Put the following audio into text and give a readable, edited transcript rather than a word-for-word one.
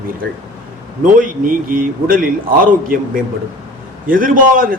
நோய் நீங்கி உடலில் ஆரோக்கியம் மேம்படும். எதிர்பாராத.